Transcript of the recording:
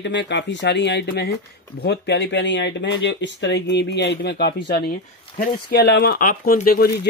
आइटमें काफी सारी आइटमें हैं, बहुत प्यारी प्यारी आइटमें हैं, जो इस तरह की भी आइटमें काफी सारी हैं। फिर इसके अलावा आपको देखो जी।